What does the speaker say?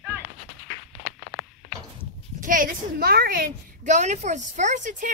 Okay, this is Martin going in for his first attempt.